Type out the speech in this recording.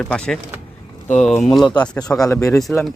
পাশে। তো মূলত আজকে সকালে বের হয়েছিলাম।